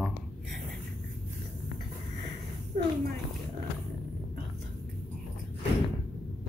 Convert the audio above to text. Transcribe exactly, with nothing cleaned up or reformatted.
Oh my god. Oh, look.